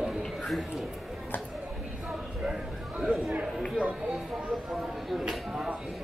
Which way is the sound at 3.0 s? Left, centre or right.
Centre.